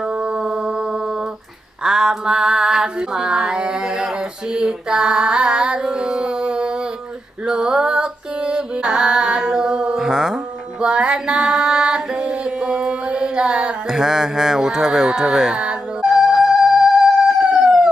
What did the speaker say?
আমার মায়ের সীতারে লক্ষ্মী ভালো। হ্যাঁ। গয়নাতে কইরাছে। হ্যাঁ হ্যাঁ, উঠাবে উঠাবে।